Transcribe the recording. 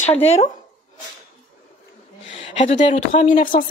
شحال داروا؟ هادو داروا 3900.